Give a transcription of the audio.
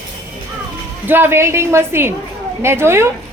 જો આ welding machine ને જોયું?